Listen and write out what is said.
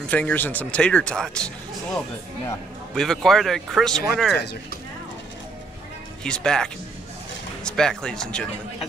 Fingers and some tater tots. Just a little bit, yeah. We've acquired a Chris Winter. Appetizer. He's back. He's back, ladies and gentlemen.